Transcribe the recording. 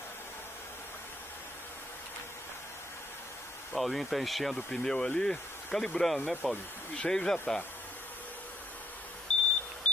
Paulinho tá enchendo o pneu ali, calibrando, né, Paulinho? Cheio já tá.